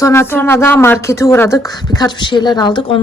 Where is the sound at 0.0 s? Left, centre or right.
Centre.